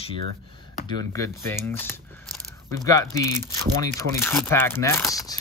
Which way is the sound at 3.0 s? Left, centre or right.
Centre.